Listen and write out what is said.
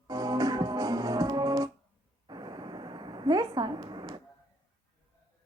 Veysel.